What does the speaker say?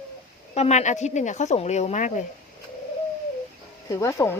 ประมาณอาทิตย์หนึ่งอะเขาส่งเร็วมากเลย ถือว่าส่ง